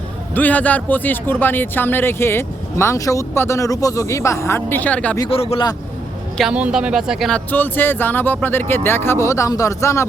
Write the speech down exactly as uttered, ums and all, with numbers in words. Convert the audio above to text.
দুই হাজার পঁচিশ কুরবানির সামনে রেখে মাংস উৎপাদনের উপযোগী বা হাড্ডিসার গাভী গরুগুলা কেমন দামে বেচা কেনা চলছে জানাবো আপনাদেরকে, দেখাবো, দাম দর জানাবো।